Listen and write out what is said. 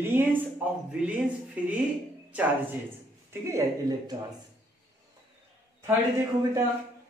Billions of billions free charges, ठीक है, या इलेक्ट्रॉन्स। थर्ड देखो बेटा।